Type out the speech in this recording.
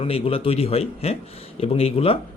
এগুলা তৈরি হয়, হ্যাঁ, এবং এইগুলা